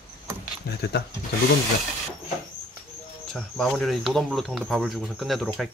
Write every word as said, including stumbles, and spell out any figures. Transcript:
네, 됐다. 자, Northern 주자. 자, 마무리로 이 Northern bluetongue도 밥을 주고서 끝내도록 할게요.